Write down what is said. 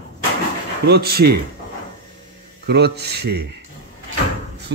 그렇지. 그렇지.